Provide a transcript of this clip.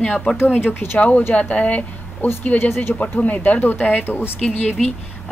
पट्ठों में जो खिंचाव हो जाता है उसकी वजह से जो पट्ठों में दर्द होता है तो उसके लिए भी।